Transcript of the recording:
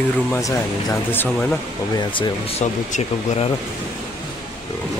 रुममा चाहिँ हामी जाँदैछौँ होइन। अब यहाँ चाहिँ अब सबै चेकअप गराएर।